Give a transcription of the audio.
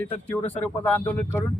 तर तीव्र स्वरूपाचं आंदोलन करून.